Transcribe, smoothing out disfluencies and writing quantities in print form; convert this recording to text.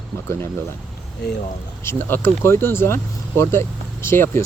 Önemli olan. Eyvallah. Şimdi akıl koyduğun zaman orada şey yapıyorsun.